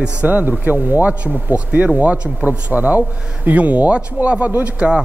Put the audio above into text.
Alessandro, que é um ótimo porteiro, um ótimo profissional e um ótimo lavador de carro.